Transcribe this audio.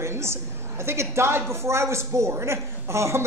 I think it died before I was born.